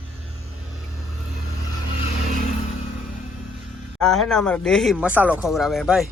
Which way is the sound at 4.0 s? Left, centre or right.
Centre.